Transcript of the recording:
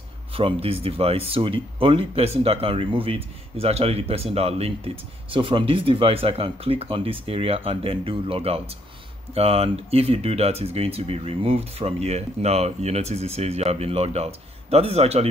from this device. So the only person that can remove it is actually the person that linked it. So from this device, I can click on this area and then do log out. And if you do that, it's going to be removed from here. Now you notice it says you have been logged out. That is actually